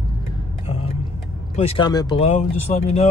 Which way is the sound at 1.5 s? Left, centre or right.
Centre.